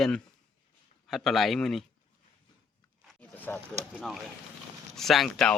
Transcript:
นผัดปลาไหลมื้อนี้ นี่แต่สาบเกลือพี่น้องเลย สร้างเตา